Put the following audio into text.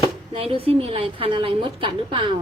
ไหนดูซิมีอะไรคันอะไรมดกัดหรือเปล่า